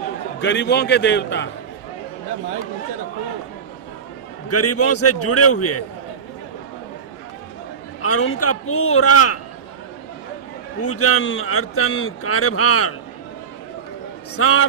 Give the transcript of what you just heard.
गरीबों के देवता, गरीबों से जुड़े हुए और उनका पूरा पूजन अर्चन कार्यभार सारा।